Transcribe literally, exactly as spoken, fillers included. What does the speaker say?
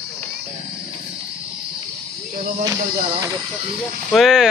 चलो मैं अंदर जा रहा हूँ, ठीक है। ओए।